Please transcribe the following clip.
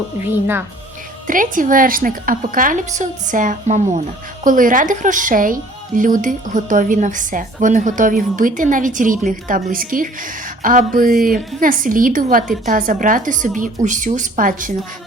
Війна. Третій вершник апокаліпсу – це мамона. Коли ради грошей люди готові на все. Вони готові вбити навіть рідних та близьких, аби наслідувати та забрати собі усю спадщину.